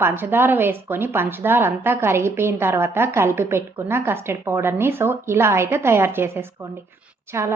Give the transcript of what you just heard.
పంచదార వేసుకొని పంచదార అంతా కరిగిపోయిన తర్వాత కలిపి పెట్టుకున్న కస్టర్డ్ పౌడర్ని సో ఇలా అయితే తయారు చేసేసుకోండి. చాలా.